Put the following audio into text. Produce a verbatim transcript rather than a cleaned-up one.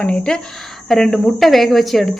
பண்ணிவிட்டு ரெண்டு முட்டை வேக வச்சு எடுத்து.